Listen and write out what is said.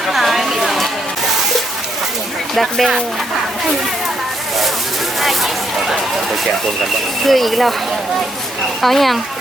ดักแด้ ไปแกะปนกันบ้าง ซื้ออีกแล้ว เอาอย่าง